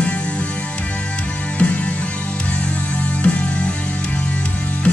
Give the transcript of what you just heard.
(no speech)